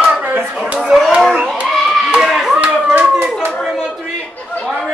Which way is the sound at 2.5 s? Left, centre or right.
Right.